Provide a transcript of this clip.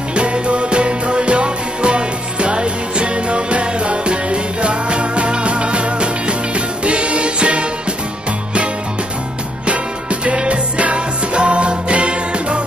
Leggo dentro gli occhi tuoi, stai dicendo me la verità. Dici che se ascolti.